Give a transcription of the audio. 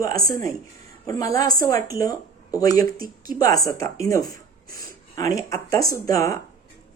असं नाही, पण मला असं वाटलं वैयक्तिक की बास आता, इनफ. आणि आत्तासुद्धा.